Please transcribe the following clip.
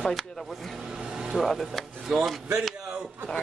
If I did, I wouldn't do other things. It's on video. Sorry.